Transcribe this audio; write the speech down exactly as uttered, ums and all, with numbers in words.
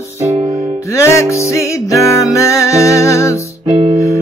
Taxidermist.